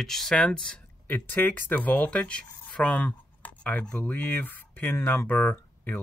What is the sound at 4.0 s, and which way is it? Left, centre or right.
Speech, left.